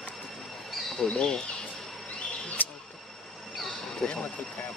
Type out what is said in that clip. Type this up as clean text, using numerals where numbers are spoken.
ព្រោះដែរ មកធ្វើការ។